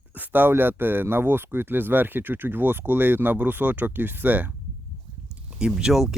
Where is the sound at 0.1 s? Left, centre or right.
Right.